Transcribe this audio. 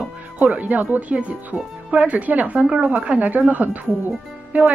或者一定要多贴几簇，不然只贴2、3根的话，看起来真的很突兀。另外。